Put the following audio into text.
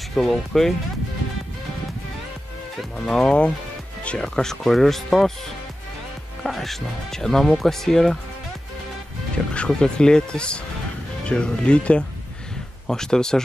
Laukai. Tai manau, čia kažkur ir stos. Ką aš žinau, čia namukas yra. Čia kažkokia klėtis, čia žolytė. O šita visa.